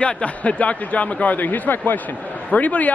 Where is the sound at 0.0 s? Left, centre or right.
Left.